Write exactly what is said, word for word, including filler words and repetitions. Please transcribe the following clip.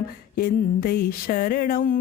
எந்தை சரணம்.